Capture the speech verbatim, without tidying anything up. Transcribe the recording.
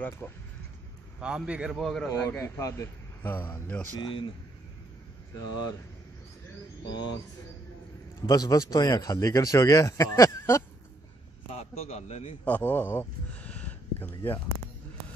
रखो काम भी करबो करो। और दिखा दे। हाँ ल्यो सा। तीन चार पाँच। बस बस तो यहाँ खाली कर हो गया। सात तो गल है नहीं। आहो आहो गल गया।